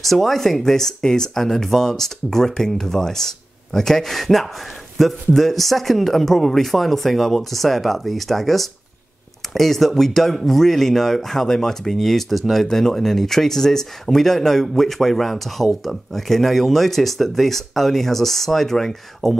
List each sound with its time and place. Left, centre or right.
0.0 s speech: centre